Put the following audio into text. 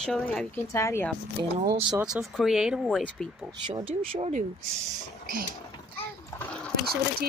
Showing how you can tidy up in all sorts of creative ways, people. Sure do, sure do. Okay. You see what the